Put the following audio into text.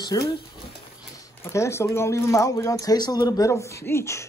Serious? Okay, so we're gonna leave them out. We're gonna taste a little bit of each.